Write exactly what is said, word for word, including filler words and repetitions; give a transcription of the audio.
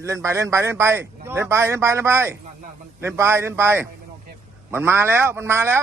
เล่นไปเล่นไปเล่นไปเล่นไปเล่นไปเล่นไป เล่นไปเล่นไป มันมาแล้วมันมาแล้ว